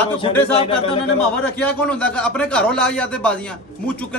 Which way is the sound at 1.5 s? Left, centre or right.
Centre.